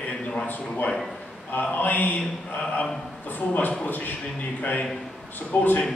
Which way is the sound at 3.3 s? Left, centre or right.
Left.